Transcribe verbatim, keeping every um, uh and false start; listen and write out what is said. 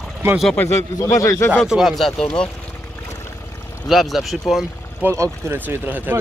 Mam złapać za... Uważaj, za, za to. Tak, złap za to, no. Złap za przypon. Po, odkręć sobie trochę tego.